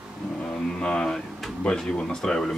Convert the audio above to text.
На базе его настраивали.